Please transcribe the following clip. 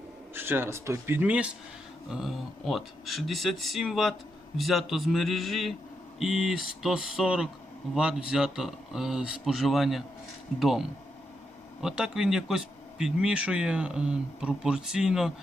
Ще раз той підміс. От, 67 Вт взято з мережі і 140 Вт взято споживання дому. Отак він якось підмішує пропорційно.